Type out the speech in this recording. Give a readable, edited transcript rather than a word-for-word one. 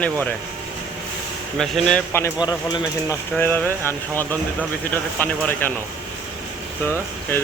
পানি পড়ে মেশিনে, পানি পড়ার ফলে মেশিন নষ্ট হয়ে যাবে। আর সমাধান দিতে হবে সেটাতে পানি পড়ে কেন। তো এই।